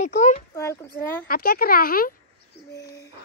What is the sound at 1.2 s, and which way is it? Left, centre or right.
Speech, left.